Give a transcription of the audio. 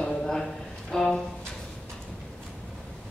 Där. Ja.